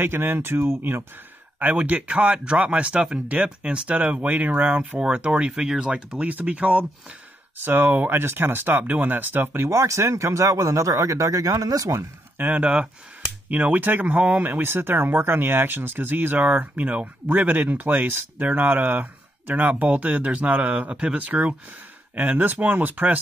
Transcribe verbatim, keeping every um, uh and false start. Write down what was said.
Taken into, you know, I would get caught, drop my stuff and dip instead of waiting around for authority figures like the police to be called. So I just kind of stopped doing that stuff. But he walks in, comes out with another Ugga Dugga gun and this one. And, uh, you know, we take them home and we sit there and work on the actions because these are, you know, riveted in place. They're not, uh, they're not bolted. There's not a, a pivot screw. And this one was pressed.